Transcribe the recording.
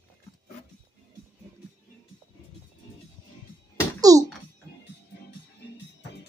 Ooh.